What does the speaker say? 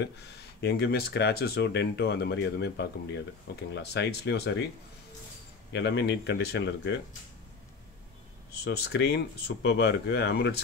எங்கேயுமே ஸ்க்ராச்சஸோ டென்ட்டோ அந்த மாதிரி எதுவுமே பார்க்க முடியாது. ஓகேங்களா? சைட்ஸ்லேயும் சரி, எல்லாமே நீட் கண்டிஷனில் இருக்குது. ஸோ ஸ்க்ரீன் சூப்பராக இருக்குது. AMOLED.